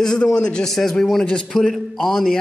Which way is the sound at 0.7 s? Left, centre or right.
Centre.